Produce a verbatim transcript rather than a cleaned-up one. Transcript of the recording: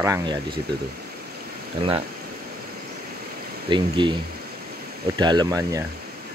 Karang ya di situ tuh. Karena tinggi, oh, dalemannya.